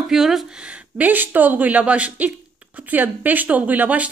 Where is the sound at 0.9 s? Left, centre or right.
Right.